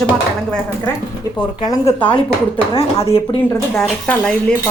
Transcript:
கொஞ்சமாக கிழங்கு வேக வைக்கிறேன். இப்போ ஒரு கிழங்கு தாளிப்பு கொடுத்துட்றேன். அது எப்படின்றது டைரெக்டாக லைவ்லேயே.